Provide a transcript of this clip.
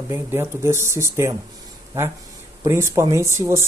Também dentro desse sistema, né? Principalmente se você